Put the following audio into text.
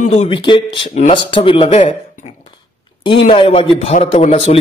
ಒಂದು ವಿಕೆಟ್ ನಷ್ಟವಿಲ್ಲದೆ ಹೀನಾಯವಾಗಿ ಭಾರತವನ್ನು.